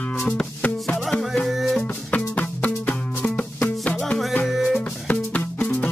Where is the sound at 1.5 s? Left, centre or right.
Centre.